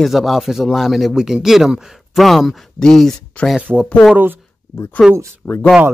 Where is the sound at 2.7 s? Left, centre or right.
Centre.